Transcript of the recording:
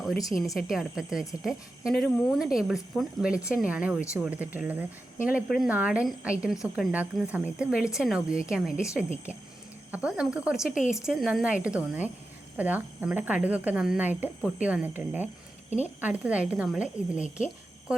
ഒരു ചീനച്ചട്ടി അടുപ്പത്ത് വെച്ചിട്ട് ഞാനൊരു 3 ടേബിൾ സ്പൂൺ വെളിച്ചെണ്ണയാണ് ഒഴിച്ചു കൊടുത്തിട്ടുള്ളത്. നിങ്ങളെപ്പോഴും നാടൻ ഐറ്റംസൊക്കെ ഉണ്ടാക്കുന്ന സമയത്ത് വെളിച്ചെണ്ണ ഉപയോഗിക്കാൻ വേണ്ടി ശ്രദ്ധിക്കുക. അപ്പോൾ നമുക്ക് കുറച്ച് ടേസ്റ്റ് നന്നായിട്ട് തോന്നുവേ. അപ്പോൾ അതാ നമ്മുടെ കടുകൊക്കെ നന്നായിട്ട് പൊട്ടി വന്നിട്ടുണ്ട്. ഇനി അടുത്തതായിട്ട് നമ്മൾ ഇതിലേക്ക്